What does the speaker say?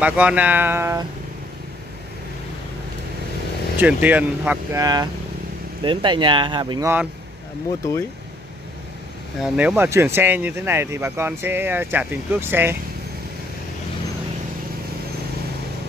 Bà con chuyển tiền hoặc đến tại nhà Hà Bình Ngon mua túi. Nếu mà chuyển xe như thế này thì bà con sẽ trả tiền cước xe.